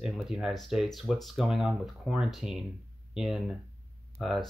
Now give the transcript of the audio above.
And with the United States, what's going on with quarantine in